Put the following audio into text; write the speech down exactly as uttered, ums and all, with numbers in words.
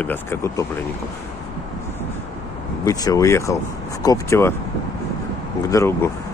Ребят, как утопленнику. Быча уехал в Коптево к другу.